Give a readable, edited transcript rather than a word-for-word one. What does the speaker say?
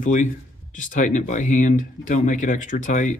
Just tighten it by hand. Don't make it extra tight.